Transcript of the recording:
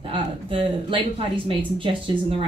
The Labor Party's made some gestures in the right